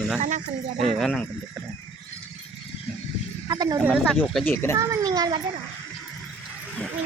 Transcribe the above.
ห็นไหม เขานั่งคนเดียวได้ เออก็นั่งคนเดียวก็ได้ ถ้าเป็นหนู แต่มัน ถือโทรศัพท์ ก็โยกกระเยกก็ได้ พ่อมันมีงานวัดด้วยเหรอ มี